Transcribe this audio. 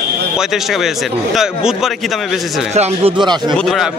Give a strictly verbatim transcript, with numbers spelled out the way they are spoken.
পঁয়ত্রিশ টাকা বেচেছেন। তা বুধবারে কি দামে বেচেছিলেন? আমি বুধবার আসেনি। বুধবার।